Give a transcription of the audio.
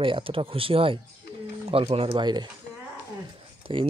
এতটা খুশি হয় কল্পনার বাইরে। তো।